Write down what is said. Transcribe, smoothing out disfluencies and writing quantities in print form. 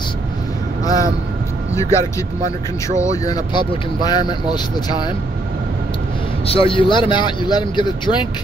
You've got to keep them under control. You're in a public environment most of the time. So you let them out, you let them get a drink.